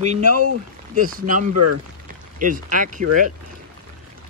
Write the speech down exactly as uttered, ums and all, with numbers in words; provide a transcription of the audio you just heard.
We know this number is accurate.